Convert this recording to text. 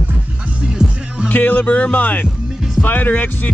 Caleb Ermine, Spider XC.